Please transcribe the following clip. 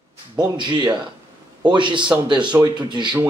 Bom dia! Hoje são 18 de junho.